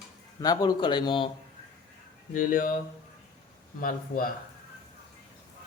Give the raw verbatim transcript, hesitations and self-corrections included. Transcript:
ના પડું કઢાઈમાં. જોઈ લ્યો માલપુઆ.